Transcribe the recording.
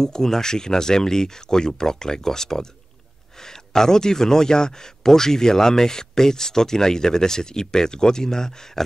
Ruku naših na zemlji koju prokle Gospod. A rodiv Noja, poživje Lameh 595 godina.